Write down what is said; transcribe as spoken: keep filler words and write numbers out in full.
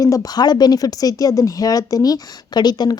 ಭಾಳ ಬೆನಿಫಿಟ್ಸ್ ಐತಿ, ಅದನ್ನು ಹೇಳ್ತೀನಿ ಕಡಿ ತನಕ.